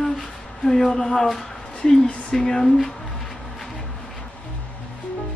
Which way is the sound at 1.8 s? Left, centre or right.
Centre.